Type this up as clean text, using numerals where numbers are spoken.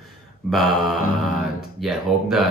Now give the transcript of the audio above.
But yeah, hope that.